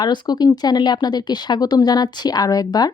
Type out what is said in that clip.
আরস কুকিং চ্যানেলে আপনাদেরকে স্বাগতম জানাচ্ছি আরও একবার।